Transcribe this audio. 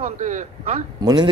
ఉంది. మునింది.